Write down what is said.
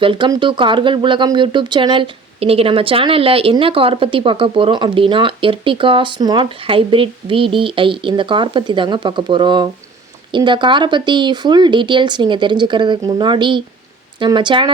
Welcome to கார்கள் உலகம் YouTube channel. இன்றைக்கி நம்ம சேனலில் என்ன கார் பற்றி பார்க்க போகிறோம் அப்படின்னா, Ertiga smart hybrid VDI இந்த கார் பற்றி தாங்க பார்க்க போகிறோம். இந்த காரை பற்றி ஃபுல் டீட்டெயில்ஸ் நீங்கள் தெரிஞ்சுக்கிறதுக்கு முன்னாடி நம்ம சேனல்.